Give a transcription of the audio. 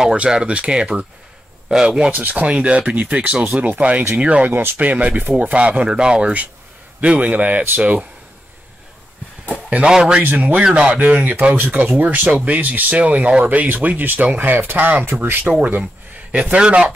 out of this camper once it's cleaned up and you fix those little things, and you're only going to spend maybe $400 or $500 doing that. So, and the only reason we're not doing it, folks, is because we're so busy selling RVs, we just don't have time to restore them. If they're not